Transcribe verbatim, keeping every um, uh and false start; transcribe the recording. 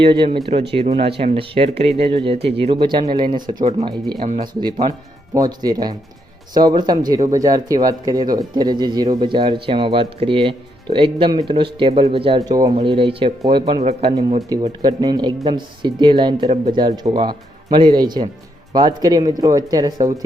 જે મિત્રો જીરુના છે એમને શેર કરી દેજો, જેથી જીરુ બજારને લઈને સચોટ માહિતી એમના સુધી પણ પહોંચતી રહે. સૌપ્રથમ જીરુ બજારથી વાત કરીએ તો અત્યારે જે જીરુ બજાર છે એમાં વાત કરીએ તો એકદમ મિત્રો સ્ટેબલ બજાર જોવા મળી રહી છે. કોઈ પણ પ્રકારની મોટી વધઘટ નહીં, એકદમ સીધી લાઈન તરફ બજાર જોવા મળી રહી છે. વાત કરીએ મિત્રો અત્યારે સૌથી